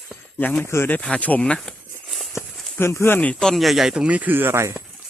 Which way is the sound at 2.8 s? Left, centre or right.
Left.